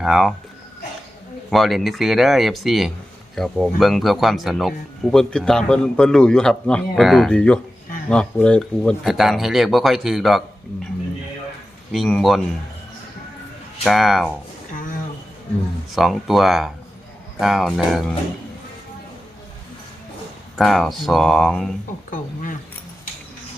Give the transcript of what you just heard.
เอาเว้าเล่นซื่อๆเด้อ FC ครับผม เบิ่งเพื่อความสนุก ผู้เพิ่นติดตามเพิ่นรู้อยู่ครับเนาะเพิ่นรู้ดีอยู่เนาะผู้ใดผู้เพิ่นติดตาม อาจารย์ให้เรียกบ่ค่อยถือดอก อืม วิ่งบน 9 9 อืม สองตัว 91 92 โอ้เก่ามาก